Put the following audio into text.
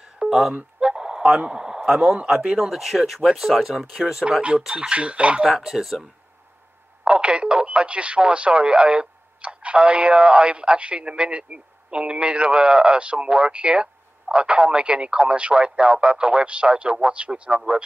I've been on the church website and I'm curious about your teaching on baptism. Okay, oh, I just want. Sorry, I'm actually in the middle of some work here. I can't make any comments right now about the website or what's written on the website.